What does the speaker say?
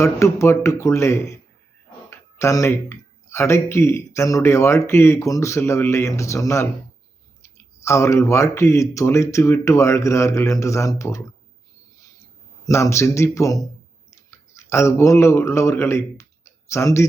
கட்டுப்பாட்டுக்குள்ளே தன்னை அடக்கி தன்னுடைய வாழ்க்கையை கொண்டு செல்லவில்லை என்று சொன்னால் அவர்கள் வாழ்க்கையை தொலைத்துவிட்டு வாழ்கிறார்கள் என்றுதான் பொருள். நாம் சிந்திப்போம். அதுபோல உள்ளவர்களை சந்தி.